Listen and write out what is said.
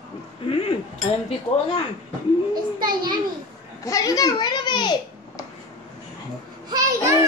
Mmm, picosa. Está yummy. How do you get rid of it? Hey, guys.